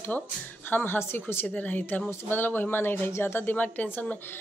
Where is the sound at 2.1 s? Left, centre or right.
Left.